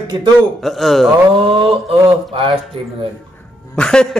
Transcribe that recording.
Gitu. Heeh. Oh, pasti bener.